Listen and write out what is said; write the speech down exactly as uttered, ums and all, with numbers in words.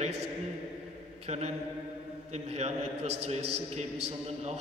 Kräften können dem Herrn etwas zu essen geben, sondern auch